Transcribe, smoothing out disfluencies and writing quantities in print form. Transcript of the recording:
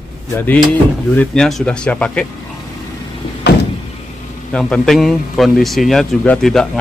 Jadi unitnya sudah siap pakai. Yang penting kondisinya juga tidak